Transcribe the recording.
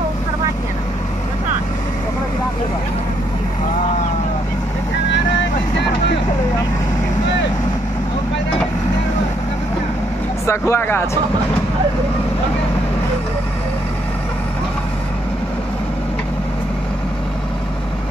सखुआ गाछ।